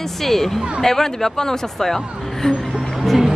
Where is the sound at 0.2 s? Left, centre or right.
Centre.